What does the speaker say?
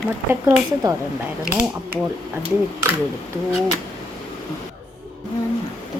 മുട്ടക്രോസ് തോരനുണ്ടായിരുന്നു, അപ്പോൾ അത് വെച്ച് കൊടുത്തു. ഞാൻ.